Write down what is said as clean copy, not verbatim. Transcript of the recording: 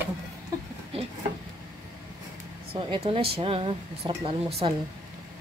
So, eto na siya. Masarap na almusal.